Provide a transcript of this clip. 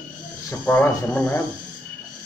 Sekolah Semenat.